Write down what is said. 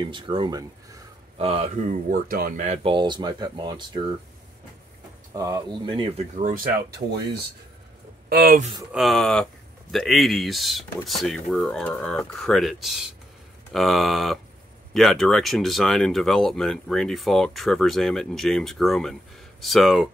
James Groman, who worked on Madballs, My Pet Monster, many of the gross out toys of the 80s. Let's see, where are our credits? Yeah, direction, design, and development, Randy Falk, Trevor Zammit, and James Groman. So